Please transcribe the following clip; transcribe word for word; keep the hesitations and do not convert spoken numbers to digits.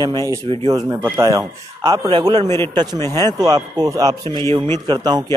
मैं इस वीडियोज़ में बताया हूँ। आप रेगुलर मेरे टच में हैं तो आपको आपसे मैं ये उम्मीद करता हूँ कि।